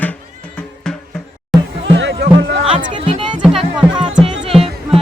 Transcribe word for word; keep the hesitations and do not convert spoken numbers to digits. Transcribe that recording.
আজকের দিনে যেটা কথা আছে যে।